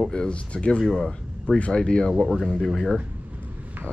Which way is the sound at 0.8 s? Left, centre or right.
Centre.